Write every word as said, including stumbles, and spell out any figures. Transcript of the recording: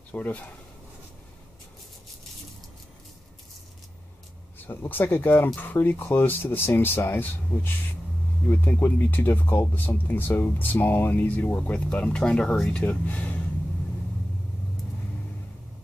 Sort of. So it looks like I got them pretty close to the same size, which you would think wouldn't be too difficult with something so small and easy to work with, but I'm trying to hurry too.